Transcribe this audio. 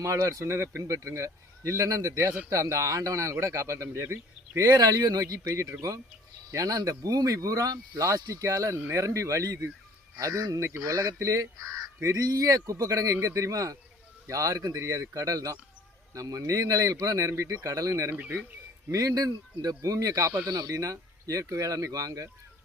நம்மாழ்வார் சொன்னதை பின்பற்றுங்க. இல்லைன்னா இந்த தேசத்தை அந்த ஆண்டவனால் கூட காப்பாற்ற முடியாது. பேரழிவை நோக்கி போய்கிட்டு இருக்கோம். ஏன்னா இந்த பூமி பூரா பிளாஸ்டிக்கால் நிரம்பி வழியுது. அதுவும் இன்னைக்கு உலகத்திலே பெரிய குப்பை கிடங்கு எங்கே தெரியுமா? யாருக்கும் தெரியாது, கடல் தான். நம்ம நீர்நிலைகள் பூரா நிரம்பிட்டு கடலும் நிரம்பிட்டு மீண்டும் இந்த பூமியை காப்பாற்றணும் அப்படின்னா இயற்கை வேளாண்மைக்கு வாங்க.